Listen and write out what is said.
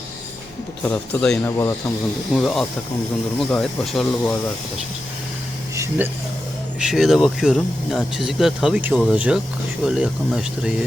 Bu tarafta da yine balatamızın durumu ve alt takımımızın durumu gayet başarılı bu arada arkadaşlar. Şimdi şöyle de bakıyorum. Yani çizikler tabii ki olacak. Şöyle yakınlaştırayım.